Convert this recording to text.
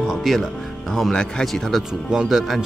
好电了，然后我们来开启它的主光灯，按。